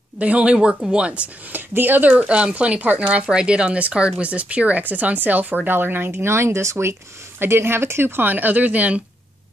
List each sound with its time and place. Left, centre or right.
0.2 s speech: right
1.5 s speech: right
2.1 s speech: right
8.2 s speech: right